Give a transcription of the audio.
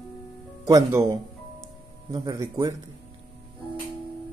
Cuando no me recuerde.